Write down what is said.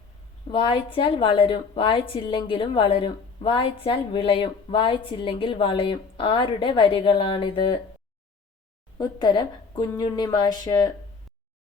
വായിച്ചാൽ വളരും, വായിച്ചില്ലെങ്കിലും വളരും. വായിച്ചാൽ വിളയും, വായിച്ചില്ലെങ്കിൽ വളയും. ആരുടെ വരികളാണിത്? ഉത്തരം കുഞ്ഞുണ്ണി മാഷ്.